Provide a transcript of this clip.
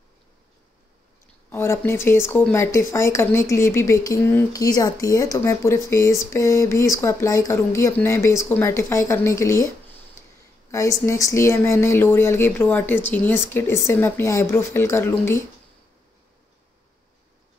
और अपने फेस को मैटिफाई करने के लिए भी बेकिंग की जाती है, तो मैं पूरे फेस पे भी इसको अप्लाई करूँगी अपने बेस को मैटिफाई करने के लिए। गाइस नेक्स्ट लिए मैंने लोरियल की bro artist genius kit, इससे मैं अपनी आईब्रो फिल कर लूँगी।